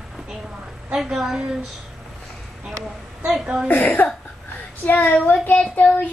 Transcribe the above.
They want their guns. They want their guns. So look at those.